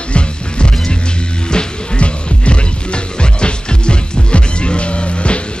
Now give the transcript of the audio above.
I love that high school pussy.